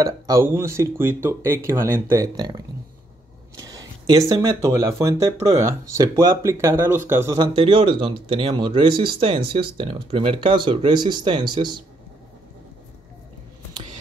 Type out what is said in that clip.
A un circuito equivalente de Thevenin. Este método de la fuente de prueba se puede aplicar a los casos anteriores donde teníamos resistencias. Tenemos primer caso, resistencias.